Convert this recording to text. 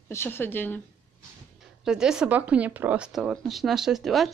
Сейчас оденем. Раздеть собаку непросто. Вот начинаешь раздевать.